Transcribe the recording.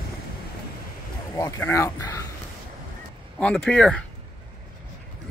We're walking out on the pier.